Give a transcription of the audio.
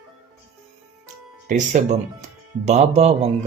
ரிஷபம், பாபா வங்கா.